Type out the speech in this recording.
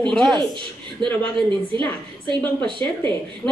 Oras. PGH. Nanawagan din sila sa ibang pasyente.